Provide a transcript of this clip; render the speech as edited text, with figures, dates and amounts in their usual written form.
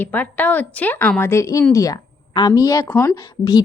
এপারটা হচ্ছে আমাদের ইন্ডিয়া। আমি এখন।